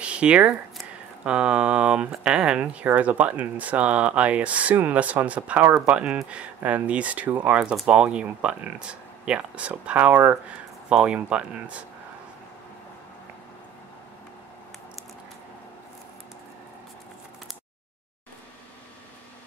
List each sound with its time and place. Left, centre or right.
0.0 s speech: right